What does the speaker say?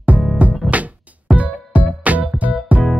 (no speech)